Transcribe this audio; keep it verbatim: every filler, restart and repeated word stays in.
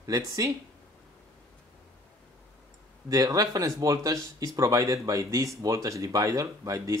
Let's see. The reference voltage is provided by this voltage divider, by this.